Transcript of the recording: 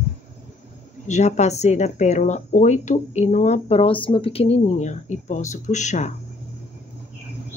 Já passei na pérola 8 e numa próxima pequenininha, e posso puxar.